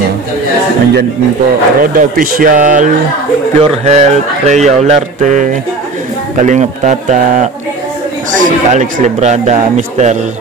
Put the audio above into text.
Andyan din po Roda Official, Pure Health, Rhea Olarte, Kalingap Tata, Alex Librada, Mr.